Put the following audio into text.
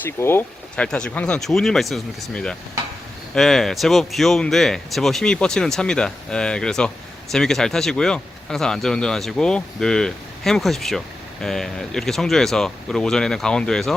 하시고 잘 타시고 항상 좋은 일만 있으면 좋겠습니다. 예, 제법 귀여운데 제법 힘이 뻗치는 차입니다. 예, 그래서 재밌게 잘 타시고요. 항상 안전운전하시고 늘 행복하십시오. 예, 이렇게 청주에서 그리고 오전에는 강원도에서.